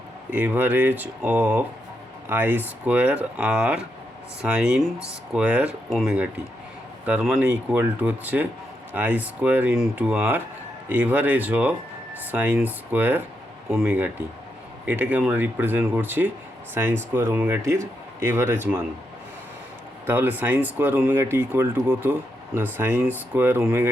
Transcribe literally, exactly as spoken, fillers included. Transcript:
Average of I square R sine square omega t। তার মানে equal to হচ্ছে I square into R average of sine square omega t। এটাকে আমরা represent করছি sine square omega টির average মান। তাহলে sine square omega t equal to কত না sine square omega.